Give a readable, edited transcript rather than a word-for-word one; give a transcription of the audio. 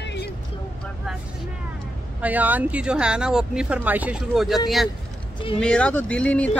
अयान की जो है ना वो अपनी फरमाइशें शुरू हो जाती हैं। मेरा तो दिल ही नहीं था।